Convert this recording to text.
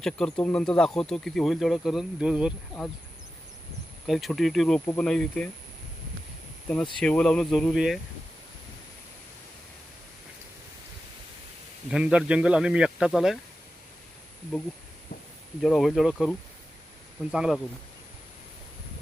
Check करतो, नंतर दाखवतो किती होईल तेवढं करून दिवसभर. आज काही छोटी छोटी रोपं पण आहे तिथे, त्यांना शेवं लावणं जरुरी आहे. घनदाट जंगल आणि मी एकटाच आला आहे. बघू जेवढं होईल तेवढं करू, पण चांगला करू.